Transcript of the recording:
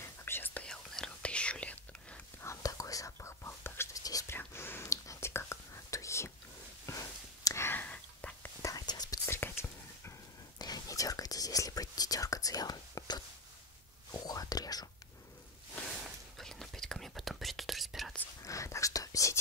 Вообще стоял, наверное, тысячу лет. А он такой запах был, так что здесь прям, знаете, как духи. Так, давайте вас подстригать. Не дергайтесь, если будете дергаться, я вам тут ухо отрежу. Блин, опять ко мне потом придут разбираться. Так что сидите.